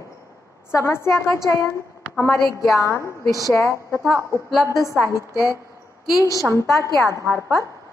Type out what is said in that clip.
समस्या का चयन हमारे ज्ञान, विषय तथा उपलब्ध साहित्य की क्षमता के आधार पर।